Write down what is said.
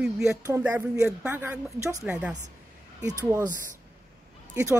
Everywhere, thunder everywhere, just like that. It was.